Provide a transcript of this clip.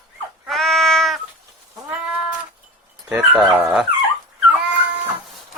됐다.